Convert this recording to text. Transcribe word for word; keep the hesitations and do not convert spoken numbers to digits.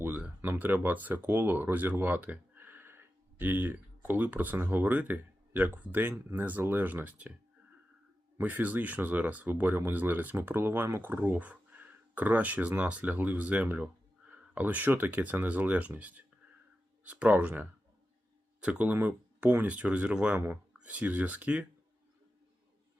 Буде. Нам треба це коло розірвати. І коли про це не говорити, як в День Незалежності. Ми фізично зараз виборюємо незалежність, ми проливаємо кров. Кращі з нас лягли в землю. Але що таке ця незалежність? Справжня. Це коли ми повністю розірваємо всі зв'язки.